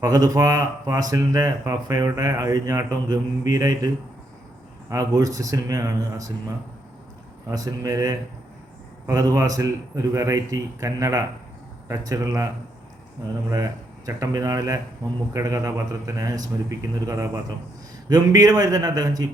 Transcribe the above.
ഫഹദ് ഫാസിലിന്റെ ഫഫയുടെ അഴിഞ്ഞാട്ടം ഗംഭീരമായിട്ട് ആഘോഷിച്ച സിനിമയാണ് ആ സിനിമ. ആ സിനിമയിലെ ഫഹദ് ഫാസിൽ ഒരു വെറൈറ്റി കന്നഡ ടച്ചിലുള്ള നമ്മുടെ ചട്ടമ്പിനാടിലെ മമ്മൂക്കയുടെ കഥാപാത്രത്തിനെ അനുസ്മരിപ്പിക്കുന്ന ഒരു കഥാപാത്രം ഗംഭീരമായി തന്നെ അദ്ദേഹം.